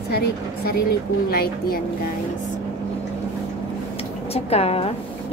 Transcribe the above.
Sarili kong light yan, guys. Tsaka,